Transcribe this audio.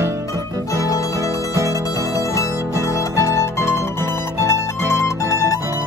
(no speech)